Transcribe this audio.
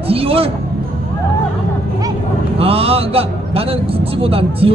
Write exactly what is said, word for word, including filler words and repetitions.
디올? 아, 그러니까 나는 구찌보단 디올.